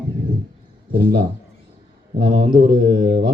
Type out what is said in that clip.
சரிங்களா? நம்ம வந்து ஒரு.